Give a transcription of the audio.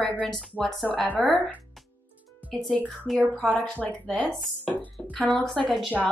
Fragrance whatsoever. It's a clear product like this. Kind of looks like a gel.